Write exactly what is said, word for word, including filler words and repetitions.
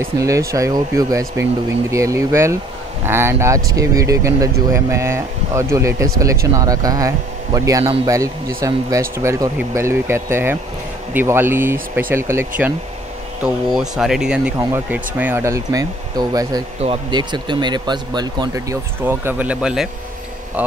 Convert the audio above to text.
Nilesh, I hope you guys been doing really well. And आज के video के अंदर जो है मैं और जो लेटेस्ट कलेक्शन आ रखा है वडियानम बेल्ट, जिसे हम वेस्ट बेल्ट और हिप बेल्ट भी कहते हैं, दिवाली स्पेशल कलेक्शन, तो वो सारे डिज़ाइन दिखाऊंगा किड्स में, अडल्ट में। तो वैसे तो आप देख सकते हो मेरे पास bulk quantity of stock available है।